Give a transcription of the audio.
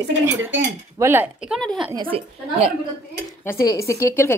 Wala, ikaw na diha. Ya si Kikil kay.